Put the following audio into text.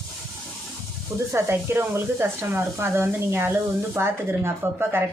புதுசாக தைக்கிறவங்களுக்கு கஷ்டமாக இருக்கும். அதை வந்து நீங்கள் அளவு வந்து பார்த்துக்கிறங்க அப்பப்போ.